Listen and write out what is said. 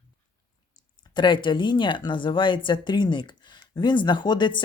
Третя лінія називається трійник. Він знаходиться